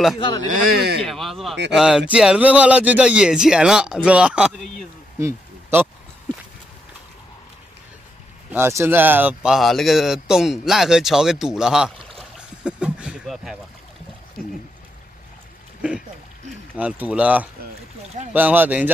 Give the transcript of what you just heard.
了。地上的人还不如捡嘛，是吧？捡了的话那就叫野钱了，是吧？这个意思。嗯，走。啊，现在把那个洞奈何桥给堵了哈。就不要拍吧。嗯。啊，堵了，不然的话，等一下。